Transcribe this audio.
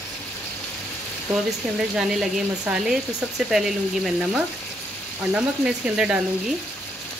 तो अब इसके अंदर जाने लगे मसाले। तो सबसे पहले लूँगी मैं नमक, और नमक मैं इसके अंदर डालूँगी।